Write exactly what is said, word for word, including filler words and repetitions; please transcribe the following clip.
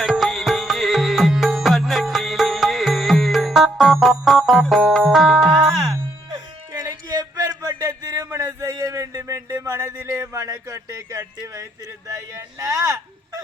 கிளியே, வண்ண கிளியே. எனக்கு எப்பேற்பட்ட திருமணம் செய்ய வேண்டும் என்று மனதிலே மனக்கோட்டை கட்டி வைத்திருந்தாய் என்ன?